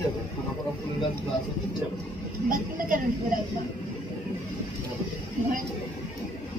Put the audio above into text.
যাবে, ফাঁকা ফাঁকা ফুলের গাছগুলো আছে, কিচ্ছু হবে না। বাথরুমে কেন ঢুকে রাখবা? ঘরে।